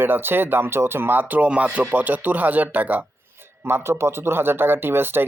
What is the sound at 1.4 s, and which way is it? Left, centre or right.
Speech, right.